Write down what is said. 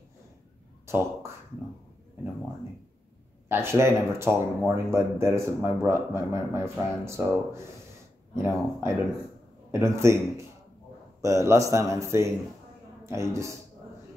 talk in the morning. Actually, I never talk in the morning, but that is my friend. So I don't think. But last time I think I just.